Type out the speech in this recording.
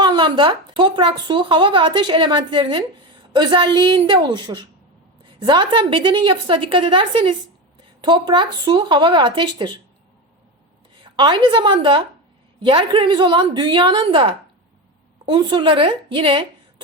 Anlamda toprak, su, hava ve ateş elementlerinin özelliğinde oluşur. Zaten bedenin yapısına dikkat ederseniz toprak, su, hava ve ateştir. Aynı zamanda yer küremiz olan dünyanın da unsurları yine